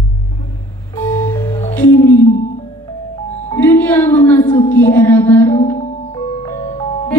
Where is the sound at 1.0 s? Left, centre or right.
Centre.